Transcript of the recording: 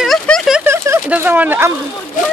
He doesn't want to.